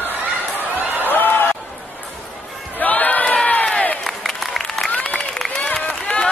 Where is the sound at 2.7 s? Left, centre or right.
Left.